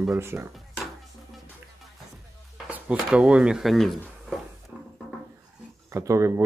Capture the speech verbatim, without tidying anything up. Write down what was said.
Большая. Спусковой механизм, который будет.